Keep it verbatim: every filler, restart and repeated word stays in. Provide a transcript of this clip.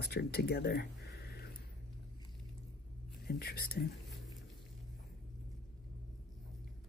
Clustered together. Interesting.